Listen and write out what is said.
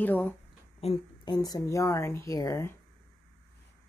Needle and some yarn here.